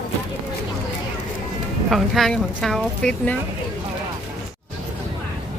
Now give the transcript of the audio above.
ของทานของชาวออฟฟิศนะ